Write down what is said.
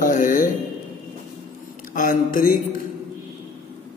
है आंतरिक।